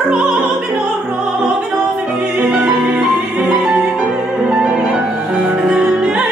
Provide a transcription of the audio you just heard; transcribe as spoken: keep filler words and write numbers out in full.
Robin, oh Robin of Lee.